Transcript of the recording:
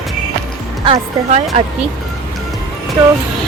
আসতে হয় আর কি। তো।